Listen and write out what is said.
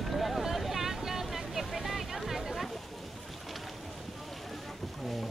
โอ้